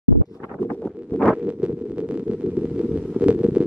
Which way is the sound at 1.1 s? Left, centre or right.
Left.